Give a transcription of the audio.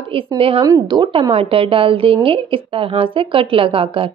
इसमें हम 2 टमाटर डाल देंगे इस तरह से कट लगाकर।